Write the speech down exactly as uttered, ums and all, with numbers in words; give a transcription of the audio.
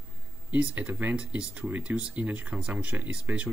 Its advantage is to reduce energy consumption, especially.